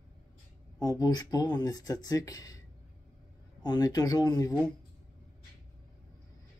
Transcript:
On bouge pas, on est statique. On est toujours au niveau.